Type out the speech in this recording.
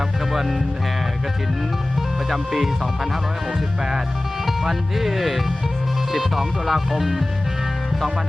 ครับขบวนแห่กฐินประจำปี 2568 วันที่ 12 ตุลาคม